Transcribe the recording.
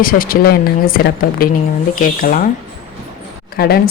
சஷ்டியில் என்னங்க சிறப்பு அப்படின்னு நீங்கள் வந்து கேட்கலாம். கடன்.